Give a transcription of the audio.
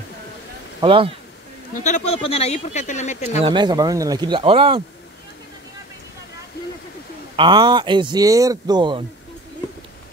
Hola. No te lo puedo poner ahí porque te le meten en la mesa, para en la esquina. Hola. Ah, es cierto.